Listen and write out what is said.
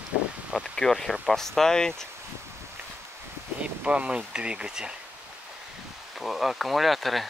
Под керхер поставить и помыть двигатель. Аккумуляторы.